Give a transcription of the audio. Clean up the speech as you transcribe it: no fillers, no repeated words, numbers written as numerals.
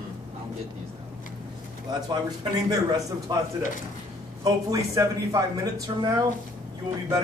I don't get these though. Well, that's why we're spending the rest of class today. Hopefully 75 minutes from now, you will be better.